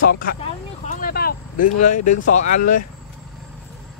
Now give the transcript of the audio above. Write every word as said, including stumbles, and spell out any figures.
สองขา จานนี่ของเลยเปล่า ดึงเลย ดึงสองอันเลย